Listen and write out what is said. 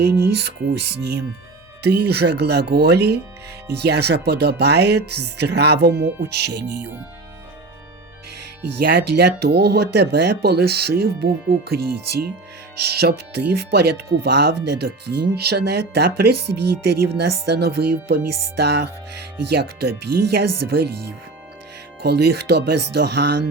Искусни. Ты же глаголи, яже подобает здравому учению. Я для того тебе полишив був у Кріті, щоб ти впорядкував недокінчене та пресвітерів настановив по містах, як тобі я звелів. Коли хто бездоганно